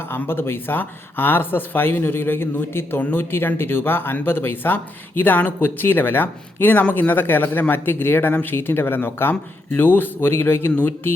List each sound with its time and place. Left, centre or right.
0.1 s speech: left